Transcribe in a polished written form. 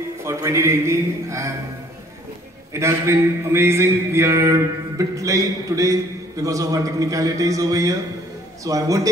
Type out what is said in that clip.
For 2018, and it has been amazing. We are a bit late today because of our technicalities over here. So I won't take